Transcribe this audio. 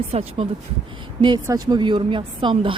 Saçmalık, ne saçma bir yorum yazsam da.